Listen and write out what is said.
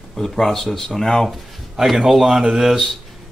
or the process. So now I can hold on to this.